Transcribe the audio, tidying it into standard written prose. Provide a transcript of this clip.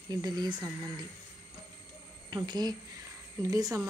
Idli சம்மந்தி. Okay, idli சம்மந்தி.